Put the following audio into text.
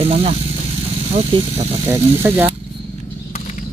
Doraemonnya. Oke, kita pakai yang ini saja.